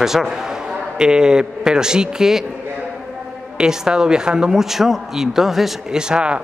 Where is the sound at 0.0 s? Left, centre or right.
Centre.